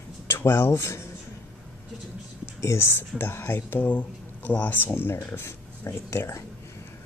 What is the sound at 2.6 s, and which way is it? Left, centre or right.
Speech, left.